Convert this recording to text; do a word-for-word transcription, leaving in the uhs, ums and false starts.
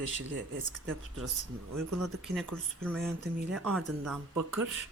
Yeşili eskitme pudrasını uyguladık yine kuru süpürme yöntemiyle. Ardından bakır.